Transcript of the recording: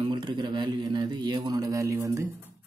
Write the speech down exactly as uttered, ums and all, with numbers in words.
நம்மள்ட்ட இருக்கிற வேல்யூ என்னது? ஏ ஒனோட வேல்யூ வந்து.